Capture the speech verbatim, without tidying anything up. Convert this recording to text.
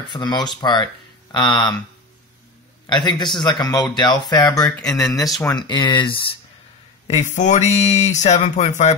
For the most part. Um, I think this is like a Modal fabric, and then this one is a forty-seven point five.